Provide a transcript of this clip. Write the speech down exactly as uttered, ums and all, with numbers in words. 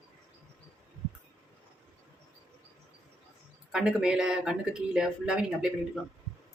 கண்ணுக்கு மேலே, கண்ணுக்கு கீழே ஃபுல்லாகவே நீங்கள் அப்ளை பண்ணிட்டுக்கலாம்.